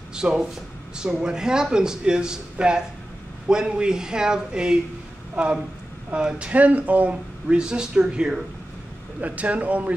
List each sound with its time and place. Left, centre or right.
0.1 s speech: centre
9.2 s speech: right